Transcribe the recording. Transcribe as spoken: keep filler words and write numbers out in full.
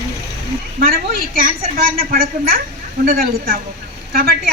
మనము ఈ క్యాన్సర్ బారిన పడకుండా ఉండగలుగుతాము. కాబట్టి.